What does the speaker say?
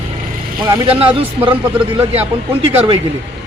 मग आम्ही त्यांना अजून स्मरणपत्र दिलं की आपण कोणती कारवाई केली.